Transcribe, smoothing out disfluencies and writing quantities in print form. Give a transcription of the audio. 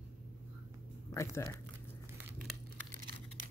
Right there.